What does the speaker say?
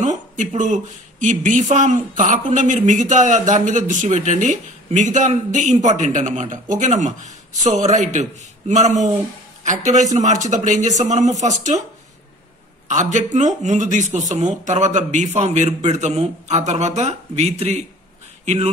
ఇప్పుడు ఈ బీఫామ్ కాకుండా మీరు మిగతా దాని మీద దృష్టి పెట్టండి, మిగతాది ఇంపార్టెంట్ అన్నమాట. ఓకేనమ్మా. సో రైట్, మనము యాక్టివ్ వాయిస్ ను మార్చేటప్పుడు ఏం చేస్తాం? మనము ఫస్ట్ ఆబ్జెక్ట్ ను ముందు తీసుకొస్తాము, తర్వాత B form verb పెడతాము, ఆ తర్వాత V3 ఇండ్లు.